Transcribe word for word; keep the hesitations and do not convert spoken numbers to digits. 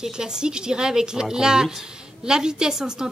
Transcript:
Classique, je dirais, avec la, la, la vitesse instantanée.